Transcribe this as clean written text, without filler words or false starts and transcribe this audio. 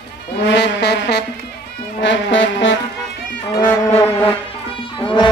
(no speech)